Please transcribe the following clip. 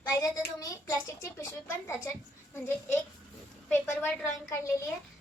पाहिजे तर तुम्ही प्लास्टिकची पिशवी पण त्याच्यात, म्हणजे एक पेपरवर ड्रॉइंग काढलेली आहे.